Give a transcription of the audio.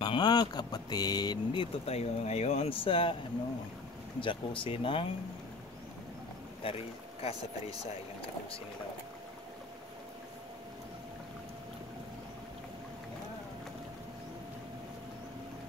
Mga kapatid, dito tayo ngayon sa jacuzzi ng Casa Teresa, yung jacuzzi nila.